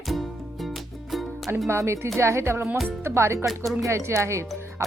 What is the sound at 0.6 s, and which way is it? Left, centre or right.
Music, centre.